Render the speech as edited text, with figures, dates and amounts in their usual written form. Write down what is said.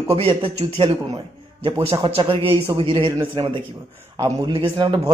ଲୋକ ବି ଏତେ ଚୁଥିଆ ଲୋକ ନୁହେଁ ଯେ ପଇସା ଖର୍ଚ୍ଚ କରିକି ଏଇ ସବୁ hero heroine cinema ଦେଖିବ। ଆଉ ମୁରଲୀକୃଷ୍ଣ ଗୋଟେ।